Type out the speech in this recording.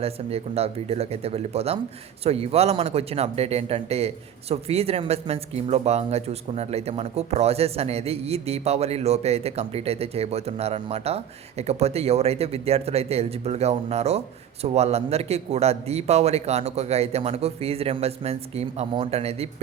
ఆలస్యం చేయకుండా వీడియోలోకి అయితే వెళ్ళిపోదాం. సో ఇవాళ మనకు వచ్చిన అప్డేట్ ఏంటంటే, so fee reimbursement స్కీమ్లో భాగంగా చూసుకున్నట్లయితే మనకు ప్రాసెస్ అనేది ఈ దీపావళి లోపే అయితే కంప్లీట్ అయితే చేయబోతున్నారనమాట. ఇకపోతే ఎవరైతే విద్యార్థులు అయితే ఎలిజిబుల్గా ఉన్నారో, సో వాళ్ళందరికీ కూడా దీపావళి కానుకగా అయితే మనకు fee reimbursement scheme amount అనేది.